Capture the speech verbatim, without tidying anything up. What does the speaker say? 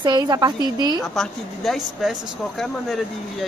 Vocês a partir de... A partir de dez peças, qualquer maneira de envio.